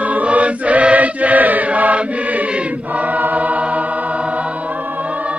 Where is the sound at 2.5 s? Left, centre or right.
Right.